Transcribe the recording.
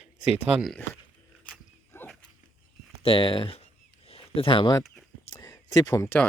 สี่ท่อน แต่ จะถามว่าที่ผมเจาะ